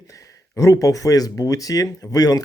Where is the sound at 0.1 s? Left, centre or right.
Left.